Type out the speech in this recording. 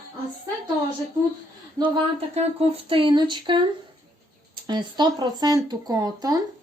А це теж тут нова така кофтиночка. 100% котон.